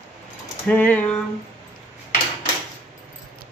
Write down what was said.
Ham.